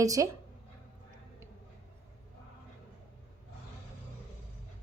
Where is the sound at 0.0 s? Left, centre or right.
Centre.